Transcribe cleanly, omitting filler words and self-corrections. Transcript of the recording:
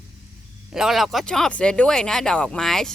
แล้วเราก็ชอบเสียด้วยนะ ดอกไม้